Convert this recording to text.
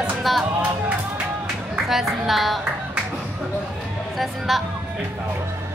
수고하셨습니다. 수고하셨습니다. 수고하셨습니다.